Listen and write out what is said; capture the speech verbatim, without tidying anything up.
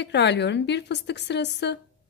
Tekrarlıyorum. Bir fıstık sırası.